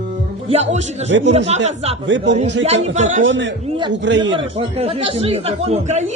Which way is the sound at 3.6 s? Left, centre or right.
Right.